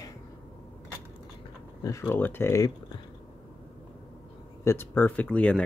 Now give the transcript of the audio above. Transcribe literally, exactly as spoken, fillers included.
This roll of tape fits perfectly in there.